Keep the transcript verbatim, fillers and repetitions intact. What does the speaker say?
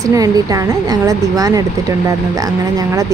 വേണ്ടിയിട്ടാണ് ഞങ്ങൾ ദിവാൻ എടുത്തിട്ടുണ്ടായിരുന്നത്. അങ്ങനെ ഞങ്ങളെ.